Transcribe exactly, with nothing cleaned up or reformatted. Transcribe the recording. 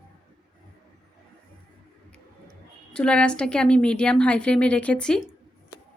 চুলার আঁচটাকে আমি মিডিয়াম হাই ফ্লেমে রেখেছি।